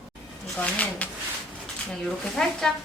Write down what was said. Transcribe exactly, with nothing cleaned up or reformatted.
이거는 그냥 이렇게 살짝.